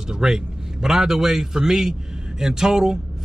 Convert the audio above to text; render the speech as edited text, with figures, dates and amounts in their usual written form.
The rate. But either way, for me, in total,